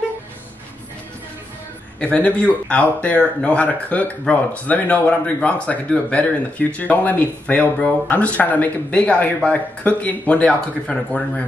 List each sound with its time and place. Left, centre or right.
2.0 s speech: centre